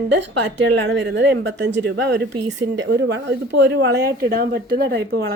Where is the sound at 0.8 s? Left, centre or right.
Right.